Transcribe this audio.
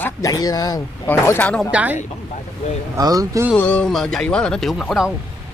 Sắt dày nè, rồi hỏi sao nó không cháy. Ừ chứ mà dày quá là nó chịu không nổi đâu.